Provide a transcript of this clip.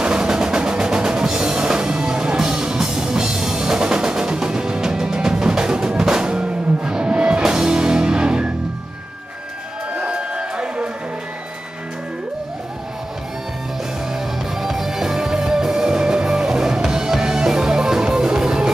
How you doing?